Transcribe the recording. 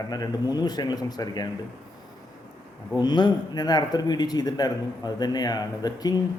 കാരണം 2-3 വിഷയങ്ങൾ സംസാരിക്കാനുണ്ട്. അപ്പോൾ ഒന്ന്, ഞാൻ നേരത്തെ ഒരു വീഡിയോ ചെയ്തിട്ടുണ്ടായിരുന്നു, അത് തന്നെയാണ് the king.